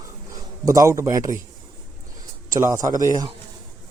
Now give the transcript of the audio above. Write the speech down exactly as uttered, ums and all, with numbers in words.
With out battery چلا سکدے آ۔